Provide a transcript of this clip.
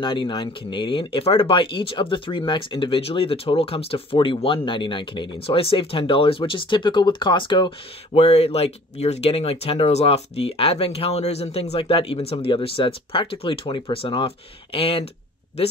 Canadian. If I were to buy each of the three mechs individually, the total comes to $41.99 Canadian. So I saved $10, which is typical with Costco, where like you're getting like $10 off the advent calendars and things like that. Even some of the other sets, practically 20% off. And this